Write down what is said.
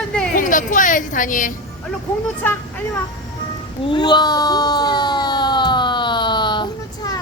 공 넣고 와야지, 다니엘. 얼른 공 놓자. 빨리 와. 우와. 공 놓자.